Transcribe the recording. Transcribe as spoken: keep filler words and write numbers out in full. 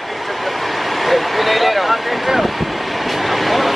Selfie नहीं ले रहा हूँ।